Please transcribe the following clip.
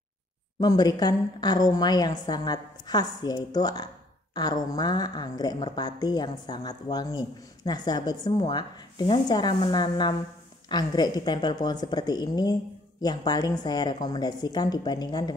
memberikan aroma yang sangat khas, yaitu aroma anggrek merpati yang sangat wangi. Nah sahabat semua, dengan cara menanam anggrek di tempel pohon seperti ini yang paling saya rekomendasikan dibandingkan